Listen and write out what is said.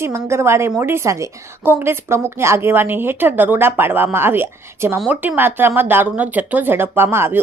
મંગળવારે મોડી સાંજે કોંગ્રેસ પ્રમુખની આગેવાની હેઠળ દરોડા પાડવામાં આવ્યા, જેમાં મોટી માત્રામાં દારૂનો જથ્થો ઝડપવામાં આવ્યો.